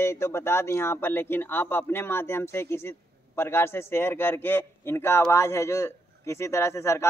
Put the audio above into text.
तो बता दी यहाँ पर, लेकिन आप अपने माध्यम से किसी प्रकार से शेयर करके इनका आवाज़ है जो किसी तरह से सरकार।